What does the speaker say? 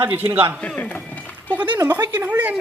ครับอยู่ชิมก่อน ปกติหนูไม่ค่อยกินทุเรียน